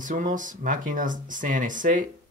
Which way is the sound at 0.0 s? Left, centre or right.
Right.